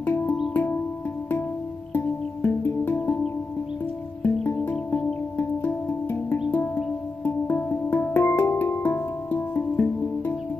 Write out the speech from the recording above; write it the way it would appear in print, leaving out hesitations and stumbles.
(no speech)